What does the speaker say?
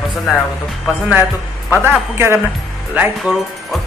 पसंद आया होगा। तो पसंद आया तो पता है आपको क्या करना है, लाइक करो और।